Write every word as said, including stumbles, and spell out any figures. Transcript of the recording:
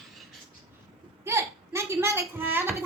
Good น่ากินมากเลยค่ะเราไป